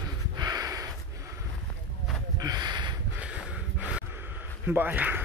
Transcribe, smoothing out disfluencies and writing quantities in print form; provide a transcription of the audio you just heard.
Vaya.